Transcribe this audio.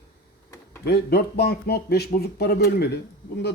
Ve 4 banknot 5 bozuk para bölmeli. Bunda